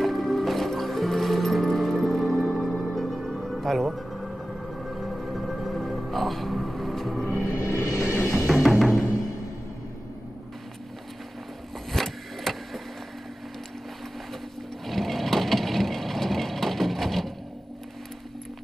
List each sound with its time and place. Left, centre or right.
0.0 s music: centre
7.2 s music: left
7.7 s music: left
8.5 s music: centre
11.9 s vehicle: centre
14.9 s wood: centre